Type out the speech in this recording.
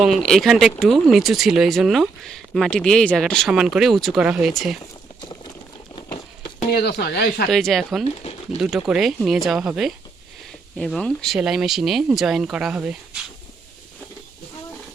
এবং এখানটা একটু নিচু ছিল, এই জন্য মাটি দিয়ে এই জায়গাটা সমান করে উঁচু করা হয়েছে। তো এই যে এখন দুটো করে নিয়ে যাওয়া হবে এবং সেলাই মেশিনে জয়েন করা হবে।